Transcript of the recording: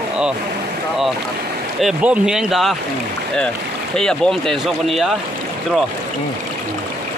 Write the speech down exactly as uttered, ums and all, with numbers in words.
Ờ ờ e bom hian da e hei a bom te zawk ania tro.